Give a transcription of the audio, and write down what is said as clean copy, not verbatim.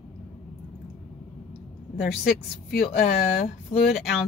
They're 6 fluid ounces.